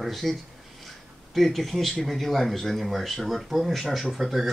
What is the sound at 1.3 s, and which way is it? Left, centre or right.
Speech, centre.